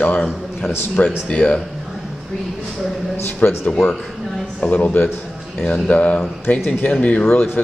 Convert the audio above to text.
Arm kind of spreads the work a little bit, and painting can be really